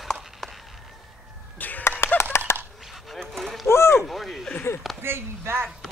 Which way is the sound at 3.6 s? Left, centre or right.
Left.